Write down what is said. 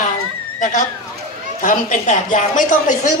นะครับ ทำเป็นแบบอย่างไม่ต้องไปซื้อ